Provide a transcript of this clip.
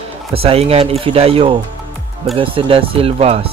Persaingan Ifedayo, Bergson da Silva.